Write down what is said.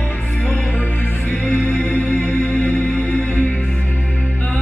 Stormy seas.